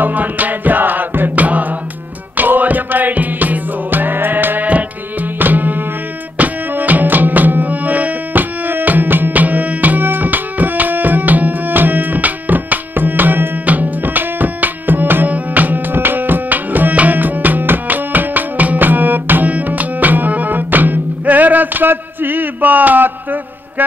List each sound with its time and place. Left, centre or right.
0.0 s music: right